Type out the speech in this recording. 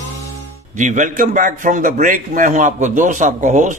Ji, welcome back from the break। मैं हूं आपको दोस्त, आपका होस्ट।